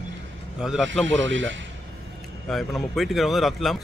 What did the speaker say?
அதாவது ரத்லம் போகிற வழியில். இப்போ நம்ம போயிட்டு இருக்கிற வந்து ரத்லம்.